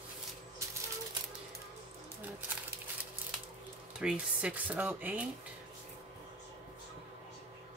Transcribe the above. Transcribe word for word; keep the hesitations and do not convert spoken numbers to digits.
Three six oh eight.